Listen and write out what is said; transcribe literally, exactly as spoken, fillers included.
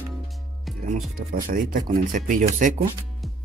Le damos otra pasadita con el cepillo seco.